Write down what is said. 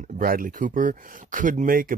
Bradley Cooper could make a